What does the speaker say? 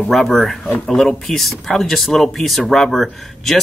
Rubber, a little piece, probably just a little piece of rubber, just